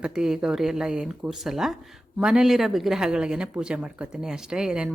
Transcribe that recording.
ಗಣಪತಿ ಗೌರಿ ಎಲ್ಲ ಏನು ಕೂರಿಸಲ್ಲ, ಮನೇಲಿರೋ ವಿಗ್ರಹಗಳಿಗೇ ಪೂಜೆ ಮಾಡ್ಕೋತೀನಿ ಅಷ್ಟೇ. ಏನೇನು.